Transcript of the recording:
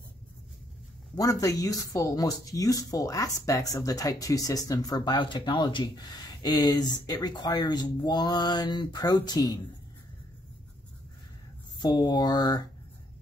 One of the most useful aspects of the type 2 system for biotechnology is it requires one protein for